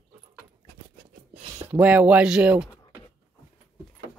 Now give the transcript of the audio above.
Where was you?